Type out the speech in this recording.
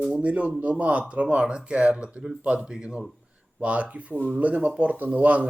1/3 മാത്രമാണ് കേരളത്തിൽ ഉൽപ്പാദിപ്പിക്കുന്നുള്ളൂ. ബാക്കി ഫുള്ള് നമ്മൾ പുറത്തുനിന്ന് വാങ്ങുക.